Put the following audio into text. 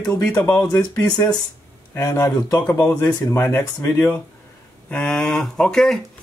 Little bit about these pieces, and I will talk about this in my next video. Okay.